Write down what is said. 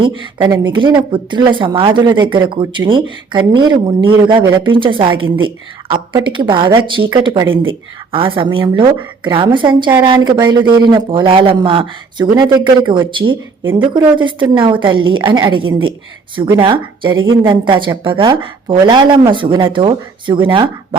తన మిగిలిన పుత్రుల సమాధుల దగ్గర కూర్చుని కన్నీరు మున్నీరుగా విలపించసాగింది. అప్పటికి బాగా చీకటి పడింది. ఆ సమయంలో గ్రామ సంచారానికి బయలుదేరిన పోలాలమ్మ సుగుణ దగ్గరికి వచ్చి, ఎందుకు రోదిస్తున్నావు తల్లి అని అడిగింది. సుగుణ జరిగిందంతా చెప్పగా పోలాలమ్మ సుగుణతో, సుగుణ,